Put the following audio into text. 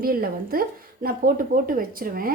உண்டியலில் வந்து நான் போட்டு போட்டு வச்சுருவேன்.